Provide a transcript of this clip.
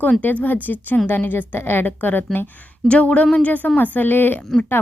कोणत्याच भाजीत शेंगदाणे जास्त ॲड करत नाही. जेवढं म्हणजे असं मसाले.